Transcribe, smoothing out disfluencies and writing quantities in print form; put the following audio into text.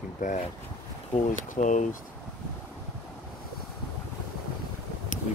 Bad. Pool is closed. We